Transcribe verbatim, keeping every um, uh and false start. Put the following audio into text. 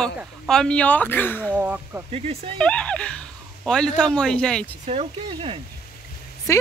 Ó a minhoca. Minhoca. O que que é isso aí? Olha o tamanho, gente. Isso aí é o que, gente? Sei.